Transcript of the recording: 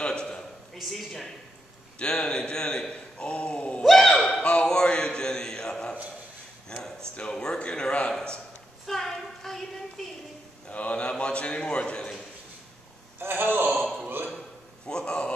Touchdown. He sees Jenny. Jenny, Jenny. Oh. Woo! How are you, Jenny? Yeah, still working or honest? Fine. How you been feeling? No, not much anymore, Jenny. Hello, Uncle Willie. Well,